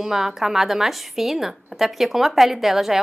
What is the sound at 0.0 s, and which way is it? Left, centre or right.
A woman's voice, centre.